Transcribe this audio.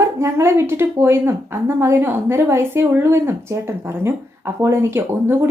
ഞങ്ങളെ വിട്ടിട്ട് പോയെന്നും അന്ന് മകന് 1.5 വയസ്സേ ഉള്ളൂവെന്നും ചേട്ടൻ പറഞ്ഞു. അപ്പോൾ എനിക്ക് ഒന്നുകൂടി.